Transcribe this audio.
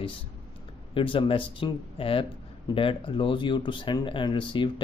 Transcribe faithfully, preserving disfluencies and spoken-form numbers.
It's a messaging app that allows you to send and receive.